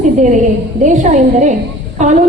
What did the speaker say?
ಇದ್ದೇವೆಯೇ? ದೇಶ ಎಂದರೆ ಕಾನೂನು.